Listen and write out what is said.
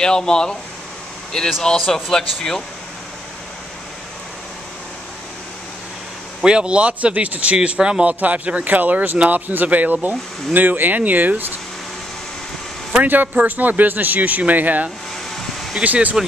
L model. It is also FlexFuel. We have lots of these to choose from, all types of different colors and options available, new and used. For any type of personal or business use you may have. You can see this one